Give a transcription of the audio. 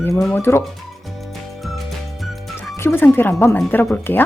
애니멀 모드로. 자, 큐브 상태로 한번 만들어 볼게요.